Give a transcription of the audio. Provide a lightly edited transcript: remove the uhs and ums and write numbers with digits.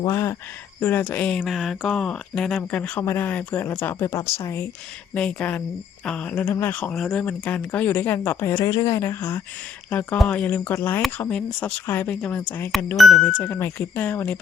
ว่าดูแลตัวเองนะคะก็แนะนำกันเข้ามาได้เผื่อเราจะเอาไปปรับใช้ในการลดน้ำหนักของเราด้วยเหมือนกัน ก็อยู่ด้วยกันต่อไปเรื่อยๆนะคะ แล้วก็อย่าลืมกดไลค์ คอมเมนต์ Subscribe เป็นกำลังใจให้กันด้วย เดี๋ยวไว้เจอกันใหม่คลิปหน้าวันนี้